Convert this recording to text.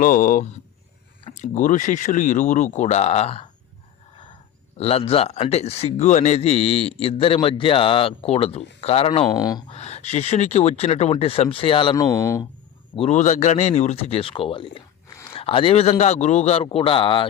గురు శిష్యులు ఇరువురు కూడా లజ్జ అంటే సిగ్గు అనేది ఇద్దరి మధ్య కూడదు. కారణం, శిష్యునికి వచ్చినటువంటి సంశయాలను గురువు దగ్గరనే నివృత్తి చేసుకోవాలి. అదేవిధంగా గురువు గారు కూడా.